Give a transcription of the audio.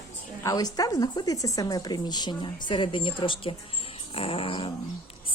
А ось там знаходиться саме приміщення. Всередині трошки.